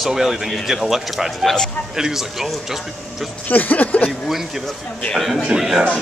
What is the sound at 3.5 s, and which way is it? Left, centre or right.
Speech, left.